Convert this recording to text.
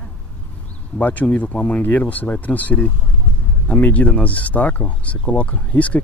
Bate o nível com a mangueira, você vai transferir a medida nas estacas, ó. Você coloca, risca.